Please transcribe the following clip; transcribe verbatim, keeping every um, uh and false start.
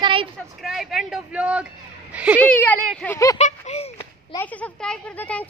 Subscribe, end of vlog. See you later. Like subscribe कर दो। Thanks.